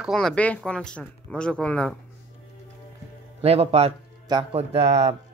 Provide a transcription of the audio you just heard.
Kolona B, konačno, možda kolona levo, pa tako da.